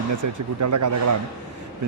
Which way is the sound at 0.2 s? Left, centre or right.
Right.